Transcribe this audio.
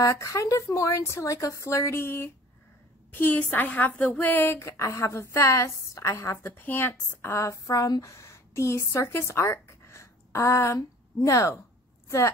Kind of more into like a flirty piece. I have the wig, I have a vest, I have the pants from the circus arc. No, the